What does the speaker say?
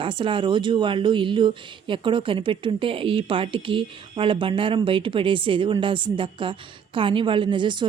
అసలు ఆ రోజు వాళ్ళు ఇల్లు ఎక్కడో కనిపెట్టుంటే ఈ పాటికి వాళ్ళ బండారం బయటపడేసేది ఉండాల్సిందక్క. కానీ వాళ్ళ నిజ.